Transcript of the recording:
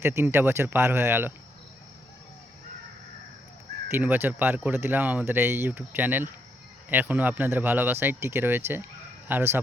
3টা বছর পার হয়ে গেল, 3 বছর পার করে দিলাম আমাদের এই ইউটিউব চ্যানেল। এখনও আপনাদের ভালোবাসায় টিকে রয়েছে। আরও।